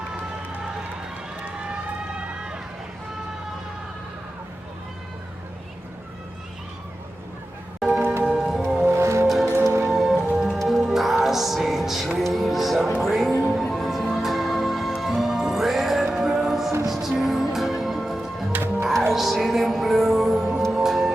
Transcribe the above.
I see trees of green, red roses too. I see them bloom.